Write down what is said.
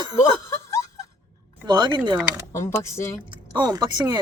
뭐? 뭐 하긴요. Unboxing. 어, unboxing.